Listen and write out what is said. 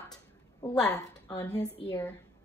Left on his ear.